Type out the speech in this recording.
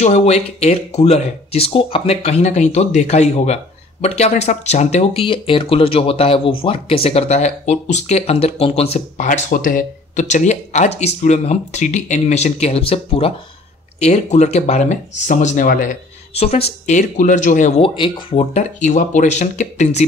जो है वो एक एयर कूलर है जिसको आपने कहीं ना कहीं तो देखा ही होगा। बट क्या फ्रेंड्स आप जानते हो कि ये एयर कूलर जो होता है वो वर्क कैसे करता है और उसके अंदर कौन कौन से पार्ट्स होते हैं? तो चलिए आज इस वीडियो में हम 3D animation की हेल्प से पूरा एयर कूलर के बारे में समझने वाले हैं। So friends, air cooler जो है वो एक वाटर इवापोरेशन के प्रिंसिपल